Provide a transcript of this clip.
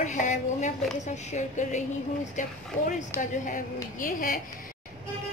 है वो मैं आप लोगों के साथ शेयर कर रही हूँ। स्टेप 4 इसका जो है वो ये है।